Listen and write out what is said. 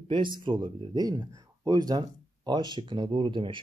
B 0 olabilir değil mi? O yüzden A şıkkına doğru deme.